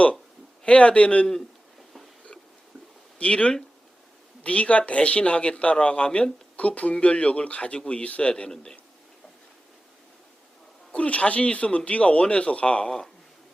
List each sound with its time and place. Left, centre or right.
0.6 s speech: left
3.2 s speech: left
6.6 s speech: left
10.9 s speech: left
12.8 s speech: centre